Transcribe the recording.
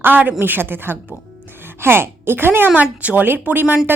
আর মেশাতে থাকবো। হ্যাঁ, এখানে আমার জলের পরিমাণটা